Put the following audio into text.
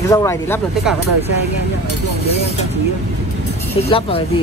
Cái dâu này thì lắp được tất cả các đời xe anh em nhé. Nói chung đấy em trang trí thôi. Thích lắp vào cái gì.